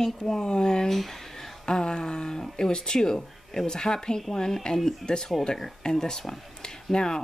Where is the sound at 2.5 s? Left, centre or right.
Centre.